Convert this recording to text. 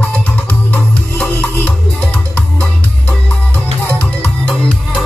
(no speech)